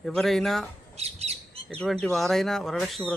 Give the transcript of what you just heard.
ఎవరైనా ఎటువంటి వారైనా వరలక్ష్మి.